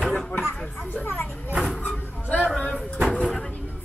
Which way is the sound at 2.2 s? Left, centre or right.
Left.